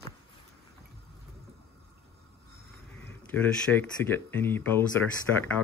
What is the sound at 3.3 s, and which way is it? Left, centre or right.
Speech, centre.